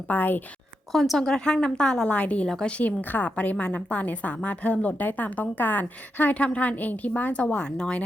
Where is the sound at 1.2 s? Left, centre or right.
Centre.